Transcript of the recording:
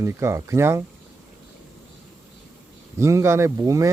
그러니까 그냥 인간의 몸에.